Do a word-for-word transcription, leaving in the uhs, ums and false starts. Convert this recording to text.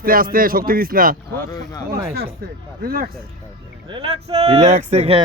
আস্তে আস্তে, শক্তি দিস না, রিল্যাক্সে।